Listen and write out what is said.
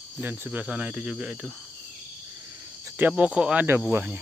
Dan sebelah sana itu juga itu. Setiap pokok ada buahnya.